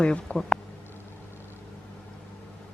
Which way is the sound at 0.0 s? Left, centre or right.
Left.